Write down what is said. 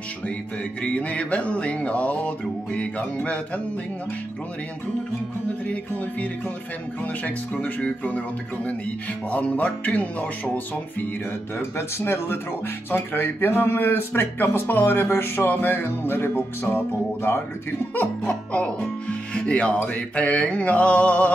Sløyfe gryn i vellinga og dro i gang med tellinga. Kroner 1, kroner 2, kroner 3, kroner 4, kroner 5, kroner 6, kroner 7, kroner 8, kroner 9. Og han var tynn og så som fire dobbelt snelletråd, så han krøyp gjennom sprekka på sparebørsa med underbuksa på. Da er du tynn. Ja, de penga.